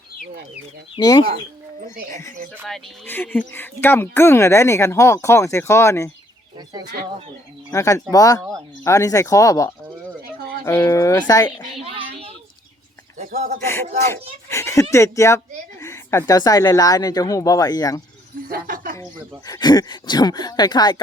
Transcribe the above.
เมื่อยอยู่เด้ นิง มันแดดนี่ สบายดี ก้ำกึ่งอะได้นี่ คันฮอกข้องใส่คอนี่ ใส่คอ นะ คันบ่ เอาอันนี้ใส่คอบ่ เออ ใส่ ใส่คอกับใส่คอเก้า เจ๊เจี๊ยบ คันเจ้าใส่หลายๆ นี่เจ้าฮู้บ่ว่าอีหยัง จมคล้ายๆ